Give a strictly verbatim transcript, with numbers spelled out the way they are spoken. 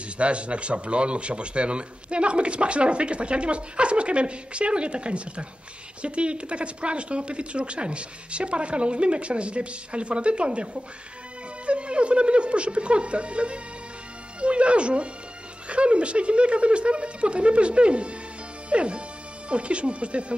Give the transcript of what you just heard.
Συστάσεις, να ξαπλώνουμε, ξαποσταίνουμε. Ναι, να έχουμε και τις μαξιλαροθήκες στα χέρια μας. Άσε μας καημένε. Ξέρω γιατί τα κάνεις αυτά. Γιατί κοίταγα τις προάλλες το παιδί της Ροξάνης. Σε παρακαλώ όμως, μην με ξαναζηλέψεις άλλη φορά. Δεν το αντέχω. Δεν νιώθω να μην έχω προσωπικότητα. Δηλαδή, βουλιάζω. Χάνομαι σαν γυναίκα, δεν αισθάνομαι τίποτα. Είμαι πεσμένη. Έλα, ορκίσου μου πως δεν θα